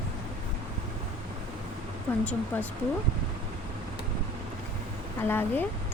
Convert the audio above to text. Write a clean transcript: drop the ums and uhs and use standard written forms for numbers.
కొంచెం పసుపు, అలాగే.